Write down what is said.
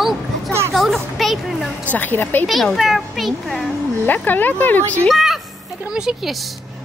Zag ik ook nog pepernoten. Zag je daar pepernoten? Peper, peper. Lekker, lekker, Luxie. Lekkere muziekjes.